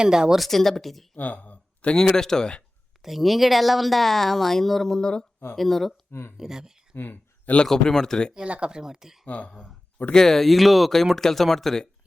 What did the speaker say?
ವರ್ಷದಿಂದ ಬಿಟ್ಟಿದ್ವಿ. ತೆಂಗಿನ ಗಿಡ ಎಷ್ಟವೆ? ತೆಂಗಿನ ಗಿಡ ಎಲ್ಲ ಒಂದು 200 300 200 ಇದಾವೆ. ಎಲ್ಲ ಕೊಬ್ಬರಿ ಮಾಡ್ತೀರಿ? ಎಲ್ಲ ಕೊಬ್ಬರಿ ಮಾಡ್ತೀವಿ. ಒಟ್ಟಿಗೆ ಈಗಲೂ ಕೈ ಮುಟ್ಟು ಕೆಲಸ ಮಾಡ್ತೀರಿ?